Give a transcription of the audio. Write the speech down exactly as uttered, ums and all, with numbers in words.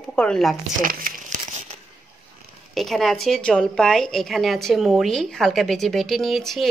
উপকরণ লাগছে। এখানে আছে জলপাই, এখানে আছে মৌরি, হালকা বেজে বেটে নিয়েছি।